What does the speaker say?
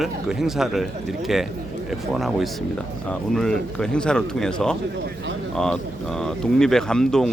그 행사를 이렇게 후원하고 있습니다. 오늘 그 행사를 통해서 독립의 감동.